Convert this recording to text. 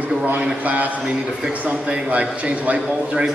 Go wrong in the class and they need to fix something, like change light bulbs or anything.